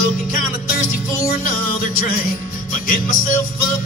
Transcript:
Looking kinda thirsty for another drink. I get myself up.